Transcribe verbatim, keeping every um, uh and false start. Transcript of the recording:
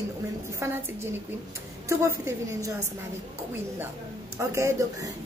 Ou menm ki fanatik Jenny Queen, tou pwofite vin enjoy ansanm avèk Queen nan. Ok, donk.